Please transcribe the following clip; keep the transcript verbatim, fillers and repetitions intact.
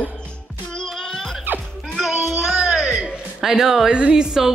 What? No way! I know, isn't he so